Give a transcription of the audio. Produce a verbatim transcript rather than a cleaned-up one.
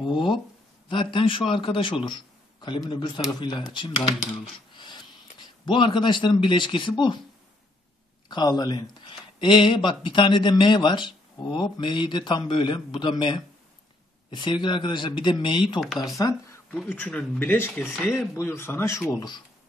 Hop. Zaten şu arkadaş olur. Kalemin öbür tarafıyla açayım, daha güzel olur. Bu arkadaşların bileşkesi bu. K'la L'nin. E bak bir tane de M var. Hop, M'yi de tam böyle. Bu da M. E sevgili arkadaşlar, bir de M'yi toplarsan bu üçünün bileşkesi buyur sana şu olur.